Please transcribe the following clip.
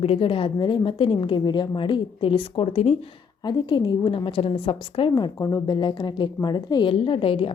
ಬಿಡುಗಡೆ ಆದಮೇಲೆ ಮತ್ತೆ ನಿಮಗೆ ವಿಡಿಯೋ ಮಾಡಿ ತಿಳಿಸ್ಕೊಡ್ತೀನಿ. ಅದಕ್ಕೆ ನೀವು ನಮ್ಮ ಚಾನಲ್ನ ಸಬ್ಸ್ಕ್ರೈಬ್ ಮಾಡಿಕೊಂಡು ಬೆಲ್ಲೈಕನ್ನ ಕ್ಲಿಕ್ ಮಾಡಿದ್ರೆ ಎಲ್ಲ ಡೈಲಿ.